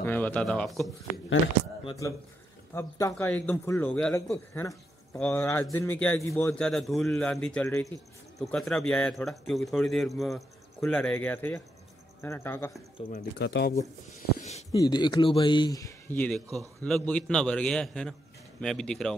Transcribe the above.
मैं बताता हूँ आपको, है ना। मतलब अब टाँका एकदम फुल हो गया लगभग, है ना। और आज दिन में क्या है कि बहुत ज़्यादा धूल आंधी चल रही थी, तो कचरा भी आया थोड़ा, क्योंकि थोड़ी देर खुला रह गया था ये, है ना टाँका। तो मैं दिखाता हूँ आपको, ये देख लो भाई, ये देखो लगभग इतना भर गया है ना। मैं भी दिख रहा हूँ।